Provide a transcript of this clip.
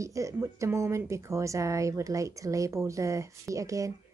At the moment because I would like to label the feet again.